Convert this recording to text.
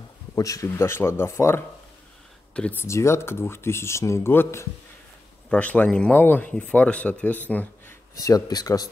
Очередь дошла до фар. 39-ка, 2000 год. Прошла немало, и фары, соответственно, все от песка.